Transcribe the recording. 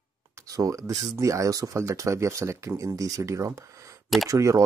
So this is the ISO file, that's why we have selected in the cdrom. Make sure your